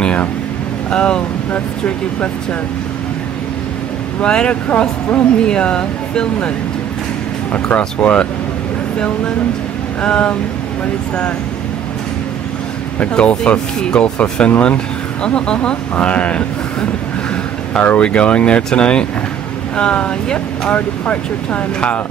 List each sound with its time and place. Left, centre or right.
0.8 s speech: left
4.2 s speech: left
7.5 s speech: left
10.0 s speech: centre
13.0 s speech: left